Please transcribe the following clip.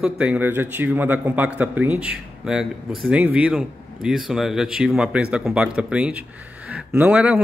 Eu tenho, né? Eu já tive uma da Compacta Print, né? Vocês nem viram isso, né? Já tive uma prensa da Compacta Print. Não era ruim.